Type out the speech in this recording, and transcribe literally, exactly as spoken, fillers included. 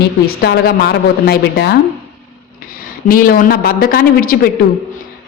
నీకు ఇష్టాలుగా మారబోతున్నాయి బిడ్డ. నీలో ఉన్న బద్ధకాన్ని విడిచిపెట్టు.